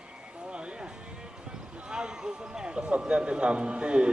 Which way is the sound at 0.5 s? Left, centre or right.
Centre.